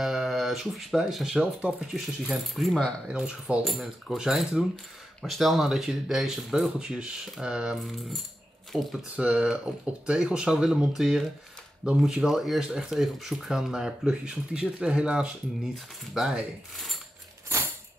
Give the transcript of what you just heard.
Schroefjes bij, zijn zelftappertjes, dus die zijn prima in ons geval om in het kozijn te doen. Maar stel nou dat je deze beugeltjes op tegels zou willen monteren, dan moet je wel eerst echt even op zoek gaan naar plugjes, want die zitten er helaas niet bij.